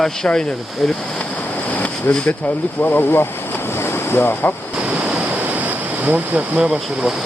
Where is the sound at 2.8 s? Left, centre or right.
Left.